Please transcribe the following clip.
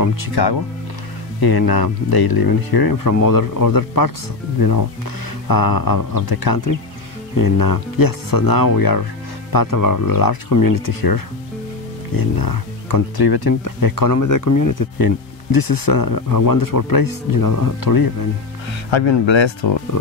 From Chicago, and they live in here, and from other parts, you know, of the country. And yes, so now we are part of a large community here, in contributing to the economy of the community. And this is a wonderful place, you know, to live. And I've been blessed to